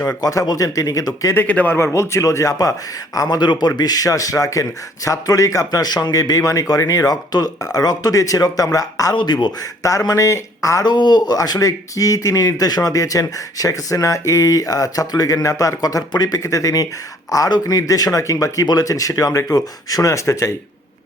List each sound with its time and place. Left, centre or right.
0.2 s speech: left
1.4 s a man's voice: left
1.9 s speech: left
3.2 s speech: left
3.8 s speech: left
9.1 s speech: left
9.8 s speech: left
10.8 s speech: left